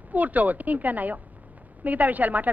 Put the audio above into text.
కూర్చోవచ్చు. ఇంకా నయం, మిగతా విషయాలు మాట్లాడు.